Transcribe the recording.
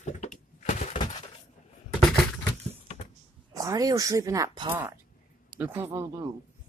Why do you sleep in that pod? Look what we'll do.